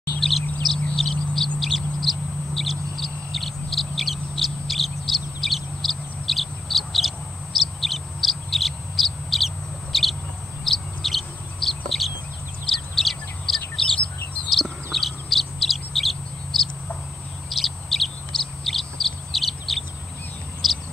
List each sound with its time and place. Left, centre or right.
0.1 s bird: left
0.7 s a sound: centre
1.6 s bird: centre
7.8 s owl: centre
9.9 s bird: centre